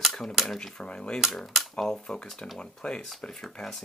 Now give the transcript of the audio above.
Cone of energy for my laser, all focused in one place, but if you're passing